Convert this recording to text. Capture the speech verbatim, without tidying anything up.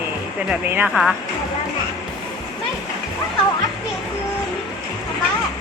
เป็นแบบนี้นะคะ ไม่ถ้าเขาอัปเดตคือ บ้า